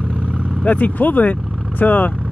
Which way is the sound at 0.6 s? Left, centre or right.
Left.